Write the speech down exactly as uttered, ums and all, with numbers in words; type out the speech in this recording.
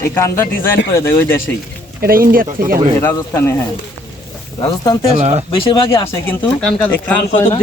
এই কানটা ডিজাইন করে দেয় ওই দেশেই। এটা ইন্ডিয়ার থেকে আনা। রাজস্থানে, হ্যাঁ, রাজস্থান থেকে বেশিরভাগই আসে, কিন্তু এই কান কত।